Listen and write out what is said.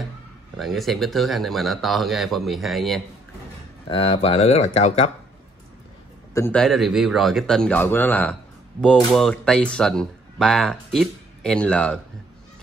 Các bạn cứ xem kích thước ha, nhưng mà nó to hơn cái iPhone 12 nha. Và nó rất là cao cấp. Tinh tế đã review rồi, cái tên gọi của nó là Powerstation 3XL.